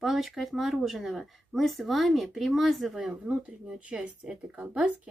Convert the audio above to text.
Палочкой от мороженого мы с вами примазываем внутреннюю часть этой колбаски.